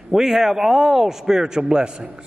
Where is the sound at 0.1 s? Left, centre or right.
Centre.